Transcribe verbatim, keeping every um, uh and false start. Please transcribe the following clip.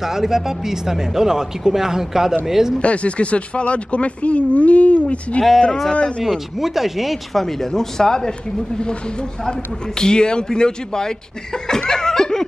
Talo e vai pra pista mesmo. Então não, aqui como é arrancada mesmo. É, você esqueceu de falar de como é fininho esse de é, trás, exatamente. Mano. Muita gente, família, não sabe, acho que muitos de vocês não sabem porque que é um pneu de bike.